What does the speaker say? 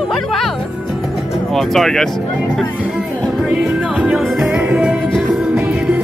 Went well. Oh, I'm sorry, guys.